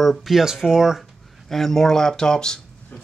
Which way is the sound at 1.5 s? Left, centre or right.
Centre.